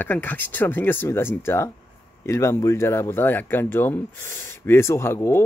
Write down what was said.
약간 각시처럼 생겼습니다. 진짜 일반 물자라보다 약간 좀 왜소하고.